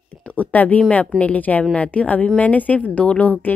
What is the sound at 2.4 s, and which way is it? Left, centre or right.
Speech, left.